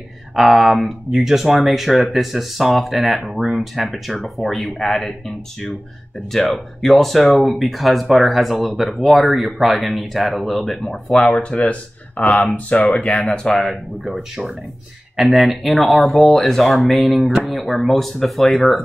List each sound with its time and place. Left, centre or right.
0.4 s speech: centre
11.3 s speech: centre
12.7 s speech: centre